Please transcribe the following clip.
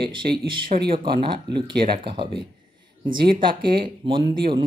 সেই ঈশ্বরীয় কণা লুকিয়ে রাখা হবে। যে তাকে মন দিয়ে।